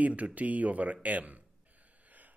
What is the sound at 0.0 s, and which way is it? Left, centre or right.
A man's voice, right.